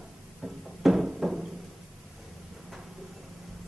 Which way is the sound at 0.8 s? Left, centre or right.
Centre.